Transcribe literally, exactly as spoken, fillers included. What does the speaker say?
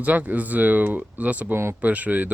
Рюкзак з засобами першої.